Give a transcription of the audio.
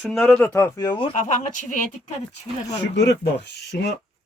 Şunlara da takviye vur. Kafana çiviye dikkat et. Çiviler var. Şu kırık bak. Şuna.